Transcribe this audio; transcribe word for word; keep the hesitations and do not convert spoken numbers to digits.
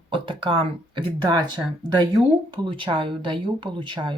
От така віддача. Даю, получаю, даю, получаю.